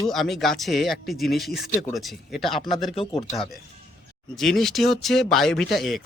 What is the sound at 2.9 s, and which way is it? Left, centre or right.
Speech, left.